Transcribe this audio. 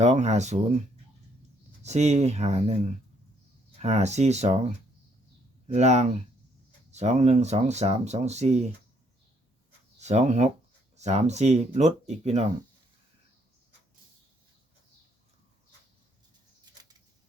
250 451 542 ล่าง 21 23 24 26 34 หลุดอีกพี่น้อง